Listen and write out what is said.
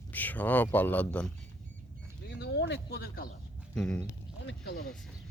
সব আল্লাহর দান। কিন্তু অনেক পদের কালার। অনেক কালার আছে।